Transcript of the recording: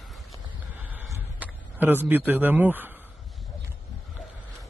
Разбитых домов.